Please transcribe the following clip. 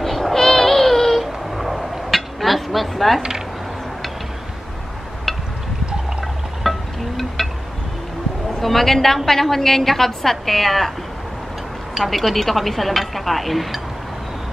Bas, bas. Bas? So, magandang panahon ngayon, kakabsat. Kaya, sabi ko dito kami sa labas kakain.